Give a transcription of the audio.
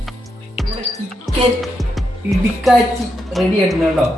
നമ്മുടെ chicken ഇടിക്കാച്ചി ready ആയിട്ടുണ്ട് കേട്ടോ.